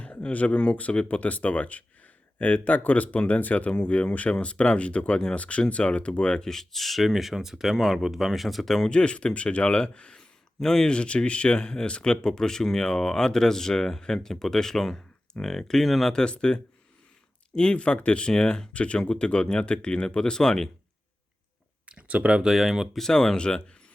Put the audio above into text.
żebym mógł sobie potestować. Ta korespondencja, to mówię, musiałem sprawdzić dokładnie na skrzynce, ale to było jakieś 3 miesiące temu albo 2 miesiące temu, gdzieś w tym przedziale. No i rzeczywiście sklep poprosił mnie o adres, że chętnie podeślą kliny na testy. I faktycznie w przeciągu tygodnia te kliny podesłali. Co prawda ja im odpisałem, że